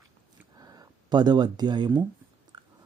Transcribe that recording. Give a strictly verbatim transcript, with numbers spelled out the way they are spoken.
పదవ అధ్యాయము.